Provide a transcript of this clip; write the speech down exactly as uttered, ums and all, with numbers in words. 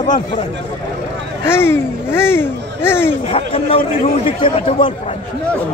بالفرنك. هي هي هي حق النور اللي ولدك تبعته بالفرنك.